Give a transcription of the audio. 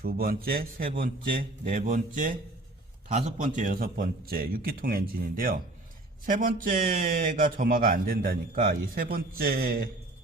두 번째, 세 번째, 네 번째, 다섯 번째, 여섯 번째 6기통 엔진인데요. 세 번째가 점화가 안 된다니까 이 세 번째